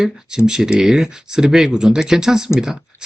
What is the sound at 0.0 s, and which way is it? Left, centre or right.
Speech, centre.